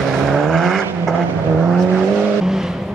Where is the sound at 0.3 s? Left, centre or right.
Centre.